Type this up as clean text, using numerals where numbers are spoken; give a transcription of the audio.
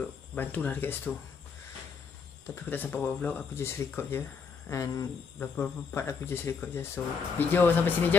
Bantulah dekat situ. Tapi aku tak sempat buat vlog, aku just record je. And beberapa part aku just record je. So video sampai sini je.